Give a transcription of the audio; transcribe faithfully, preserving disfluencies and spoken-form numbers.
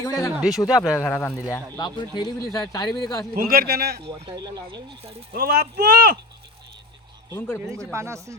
Dish होते आपल्या घरात आणलेल्या. बापू, ठेली बिली, सारी बिली का असली? फोन कर त्यांना. ओ बापू. फोन कर, फोन कर. पानं असतील.